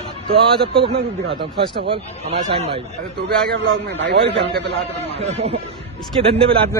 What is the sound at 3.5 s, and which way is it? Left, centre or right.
A man's voice, right.